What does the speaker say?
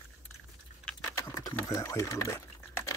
I'll put them over that way a little bit.